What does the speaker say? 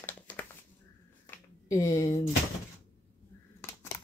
And